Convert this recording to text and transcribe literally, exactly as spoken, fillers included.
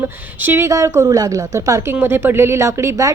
शिवीगाळ करू लागला, तर पार्किंगमध्ये पडलेली लाकडी बॅट.